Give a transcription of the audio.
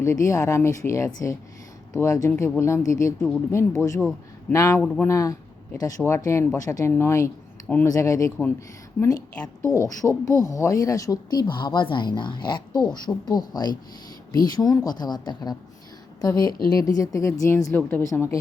তুলে দিয়ে আরামে শুয়ে আছে। তো একজনকে বললাম, দিদি একটু উঠবেন, বসবো? না উঠবো না, এটা শোয়া ট্রেন, বসা ট্রেন নয়, অন্য জায়গায় দেখুন। মানে এত অসভ্য হয় এরা, সত্যি ভাবা যায় না, এত অসভ্য হয়, ভীষণ কথাবার্তা খারাপ। তবে লেডিজের থেকে জেন্টস লোকটা বেশ আমাকে।